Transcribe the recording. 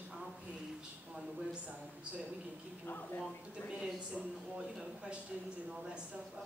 Our page on the website so that we can keep you informed with the minutes and all, you know, the questions and all that stuff up.